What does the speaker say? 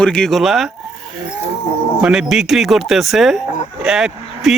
মুরগিগুলা মানে বিক্রি করতেছে এক।